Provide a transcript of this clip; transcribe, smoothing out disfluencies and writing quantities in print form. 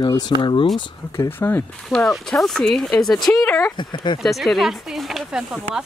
Gonna listen to my rules? Okay, fine. Well, Chelsea is a cheater. Just kidding. Cassidy into the fence on the last.